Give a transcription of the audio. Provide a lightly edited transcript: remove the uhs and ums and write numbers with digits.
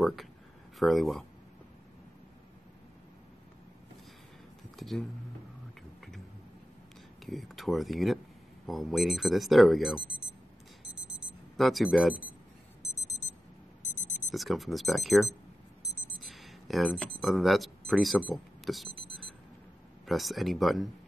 Work fairly well. Give you a tour of the unit while I'm waiting for this. There we go. Not too bad. This come from this back here. And other than that, it's pretty simple. Just press any button.